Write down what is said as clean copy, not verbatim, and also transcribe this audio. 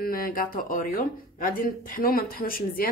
Gâteau Oreo. غادي نطحنو، ما نطحنوش مزيان.